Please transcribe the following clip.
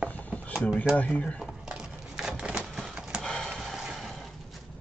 See what we got here.